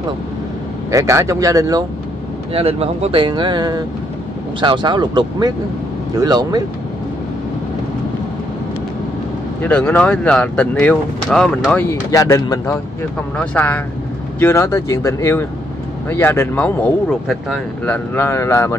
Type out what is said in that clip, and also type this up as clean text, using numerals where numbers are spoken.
Luôn, kể cả trong gia đình luôn. Gia đình mà không có tiền á, cũng xào xáo lục đục miết, chửi lộn miết. Chứ đừng có nói là tình yêu đó, mình nói gia đình mình thôi chứ không nói xa, chưa nói tới chuyện tình yêu, nói gia đình máu mủ ruột thịt thôi là mình.